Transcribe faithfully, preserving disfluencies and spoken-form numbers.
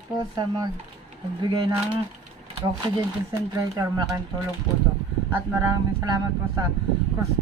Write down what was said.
Po sa mag magbigay ng oxygen concentrator, malaking tulong po ito. At maraming salamat po sa Cruz.